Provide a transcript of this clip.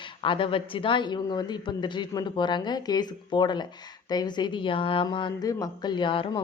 அதை வச்சு தான் இவங்க வந்து இப்போ இந்த ட்ரீட்மெண்ட்டு போகிறாங்க. கேஸுக்கு போடலை. தயவுசெய்து ஏமாந்து மக்கள் யாரும்.